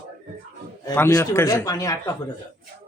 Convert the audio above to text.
বৃষ্টি পানি আটকায় যায়। হলে পানি আটকা পড়ে যায়।